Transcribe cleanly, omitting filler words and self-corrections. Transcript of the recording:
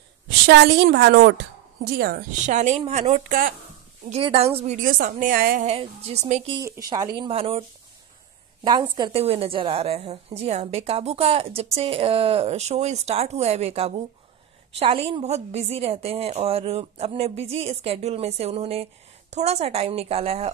शालीन भानोट, जी हाँ, शालीन भानोट का ये डांस वीडियो सामने आया है जिसमें कि शालीन भानोट डांस करते हुए नजर आ रहे हैं। जी हाँ, बेकाबू का जब से शो स्टार्ट हुआ है बेकाबू, शालीन बहुत बिजी रहते हैं और अपने बिजी स्केड्यूल में से उन्होंने थोड़ा सा टाइम निकाला है।